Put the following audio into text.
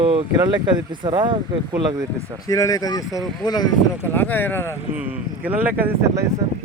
కిలోల లెక్క తెప్పిస్తారా, కూళ్ళకు తెప్పిస్తారా? చీర లేక తీస్తారు, పూలకు తీస్తారు, ఒకలాగా ఎర్రా. కిలోల లెక్క తీస్తే ఎట్లా ఇస్తారు?